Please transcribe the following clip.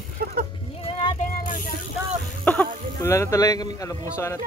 Hindi na natin alam saan to. Wala na talaga kaming alam kung saan.